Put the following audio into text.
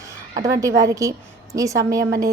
అటువంటి వారికి ఈ సమయం అనేది.